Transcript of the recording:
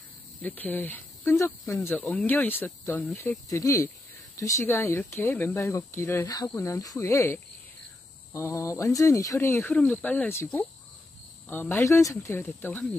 이렇게 끈적끈적 엉겨 있었던 혈액들이 2시간 이렇게 맨발 걷기를 하고 난 후에 완전히 혈행의 흐름도 빨라지고 맑은 상태가 됐다고 합니다.